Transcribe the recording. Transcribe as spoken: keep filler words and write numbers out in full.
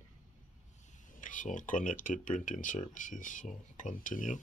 So connected printing services. So continue.